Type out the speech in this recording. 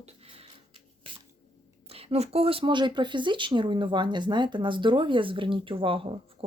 Ну, в когось може і про фізичні руйнування, знаєте, на здоров'я зверніть увагу. В